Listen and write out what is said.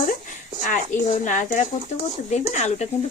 আর এইভাবে নাড়াচাড়া করতে করতে দেখবেন আলুটা কিন্তু।